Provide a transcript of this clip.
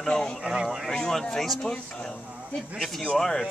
Know, are you on Facebook? And if you are,